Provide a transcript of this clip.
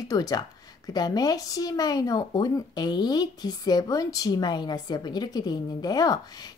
1도죠. 그 다음에 C minor on A, D7, G minor 7 이렇게 돼 있는데요.